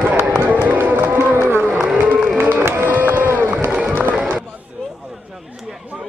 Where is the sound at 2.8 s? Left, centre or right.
Right.